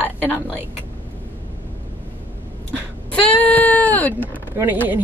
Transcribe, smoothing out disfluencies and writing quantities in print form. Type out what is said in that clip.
And I'm like, food! You want to eat in